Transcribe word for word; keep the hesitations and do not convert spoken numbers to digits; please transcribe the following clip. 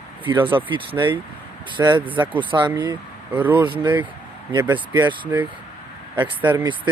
Filozoficznej przed zakusami różnych niebezpiecznych, ekstremistycznych.